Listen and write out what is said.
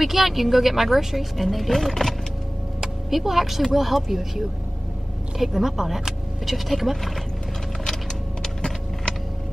We can't, you can go get my groceries. And they did. People actually will help you if you take them up on it, but you have to take them up on it.